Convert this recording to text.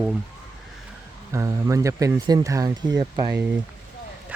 มันจะเป็นเส้นทางที่จะไป